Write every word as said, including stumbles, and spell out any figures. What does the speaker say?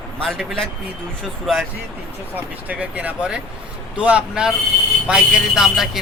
Multiplug P দুইশো চুরাশি তিনশো ছাব্বিশ টাকা কেনা পড়ে। তো আপনার পাইকারি দামটা।